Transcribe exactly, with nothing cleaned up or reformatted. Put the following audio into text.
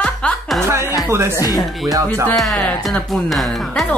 穿衣服的戏不要找。对，真的不能。但是。